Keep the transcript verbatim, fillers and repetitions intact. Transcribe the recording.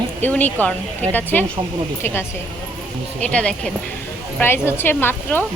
Unicorn, ঠিক আছে, একদম সম্পূর্ণ different। ঠিক আছে। এটা দেখেন, প্রাইস হচ্ছে মাত্র।